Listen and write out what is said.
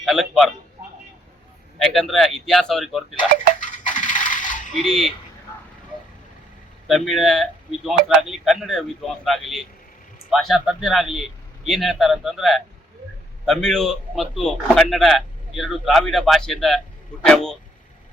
ಕಲಕಬಾರ್ದು. ಯಾಕಂದ್ರೆ ಇತಿಹಾಸ ಅವ್ರಿಗೆ ಗೊತ್ತಿಲ್ಲ. ಇಡೀ ತಮಿಳ ವಿದ್ವಾಂಸರಾಗಲಿ, ಕನ್ನಡ ವಿದ್ವಾಂಸರಾಗಲಿ, ಭಾಷಾ ತಜ್ಞರಾಗಲಿ ಏನು ಹೇಳ್ತಾರಂತಂದ್ರೆ, ತಮಿಳು ಮತ್ತು ಕನ್ನಡ ಎರಡು ದ್ರಾವಿಡ ಭಾಷೆಯಿಂದ ಹುಟ್ಟ್ಯಾವು.